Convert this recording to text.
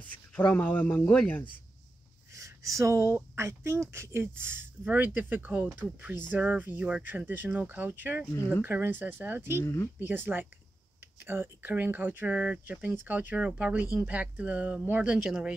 From our Mongolians. So I think it's very difficult to preserve your traditional culture in the current society because like Korean culture, Japanese culture will probably impact the modern generation.